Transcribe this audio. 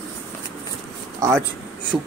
আজ।